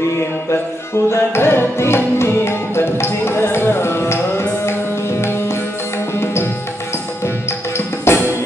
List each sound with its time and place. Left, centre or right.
1.0 s music: left
7.7 s music: left